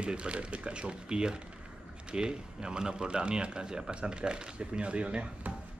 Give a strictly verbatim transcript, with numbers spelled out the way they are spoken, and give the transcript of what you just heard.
Daripada dekat Shopee lah. Okey, yang mana produk ni akan saya pasang dekat saya punya reel ni.